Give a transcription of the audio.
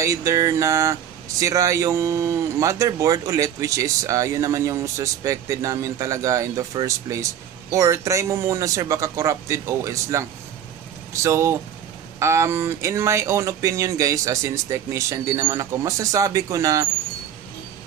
Either na sira yung motherboard ulit, which is yun naman yung suspected namin talaga in the first place, or try mo muna, sir, baka corrupted OS lang. So, in my own opinion guys, since technician din naman ako, masasabi ko na.